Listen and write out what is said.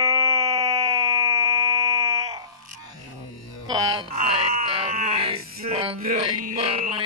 Patay kami, patay kami.